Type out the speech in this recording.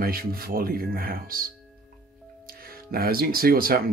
Before leaving the house. Now, as you can see what's happened.